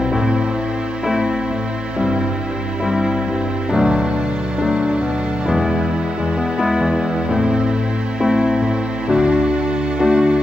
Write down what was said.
(no speech)